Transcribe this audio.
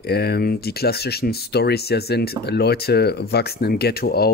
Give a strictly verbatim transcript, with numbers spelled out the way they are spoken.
ähm, die klassischen Stories ja sind, Leute wachsen im Ghetto auf.